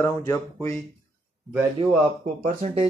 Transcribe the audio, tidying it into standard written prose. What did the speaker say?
रहा हूँ, जब कोई वैल्यू आपको परसेंटेज।